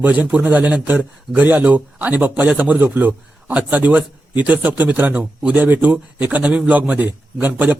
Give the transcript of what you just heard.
भजन पूर्ण झाल्यानंतर घरी आलो आणि बाप्पाच्या समोर झोपलो. आजचा दिवस इथंच संपतो मित्रांनो. उद्या भेटू एका नवीन ब्लॉगमध्ये. गणपती.